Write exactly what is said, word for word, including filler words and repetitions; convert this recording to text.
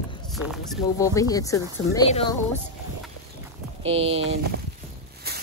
So let's move over here to the tomatoes. And